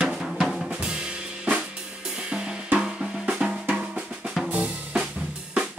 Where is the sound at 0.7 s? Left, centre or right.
Centre.